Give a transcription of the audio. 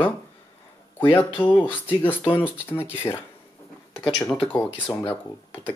която стига стойностите на кефира. Така че едно такова кисело мляко по